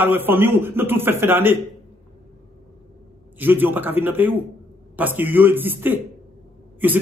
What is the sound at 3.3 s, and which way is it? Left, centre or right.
A man's voice, centre.